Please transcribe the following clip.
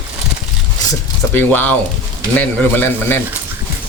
สปริงวาล์วแน่นไม่รู้มันแน่นมันแน่น